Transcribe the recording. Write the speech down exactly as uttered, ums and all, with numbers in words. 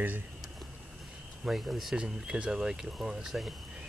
Mike, this isn't because I like you. Hold on a second.